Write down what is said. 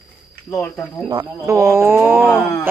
Lo tàn thống. Đồ.